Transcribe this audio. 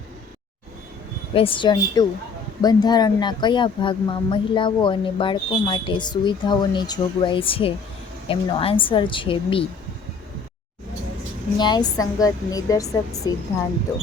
Question 2, બંધારણના કયા ભાગમાં મહિલાઓ અને બાળકો માટે સુવિધાઓની જોગવાઈ છે? એમનો આન્સર છે બી. ન્યાયસંગત નિદર્શક સિદ્ધાંતો.